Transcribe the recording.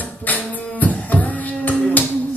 Helping hand.